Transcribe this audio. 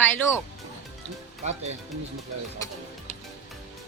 อะไรลูก Warte, dann müssen wir gleich sauber machen.